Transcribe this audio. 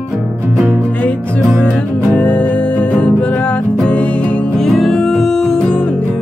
Hate to admit, but I think you knew.